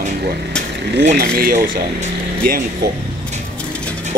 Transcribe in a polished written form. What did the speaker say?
No mboa. Wo na meyɛ wo saa no, yɛnkɔ.